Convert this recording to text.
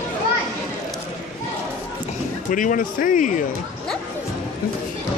What do you want to say? Nothing.